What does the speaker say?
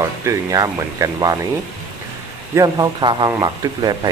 တိူဝ်ႉၺႃးမိူၼ်ၵၼ်ဝႃႈၼႆ။ ယွၼ်ႉႁဝ်းၶႃႈႁၢင်ႈမၢၵ်ႇတိုၵ်းလႄႈ ၽၢႆႇ